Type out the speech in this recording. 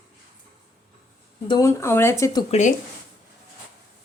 2 आवळ्याचे तुकडे.